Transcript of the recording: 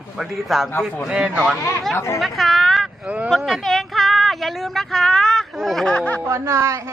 วันที่30แน่นอน นะคะ คนกันเองค่ะ อย่าลืมนะคะ โอ้โห ขอหน่อย